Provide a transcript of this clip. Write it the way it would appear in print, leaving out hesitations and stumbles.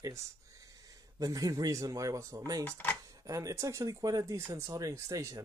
is the main reason why I was so amazed. And it's actually quite a decent soldering station.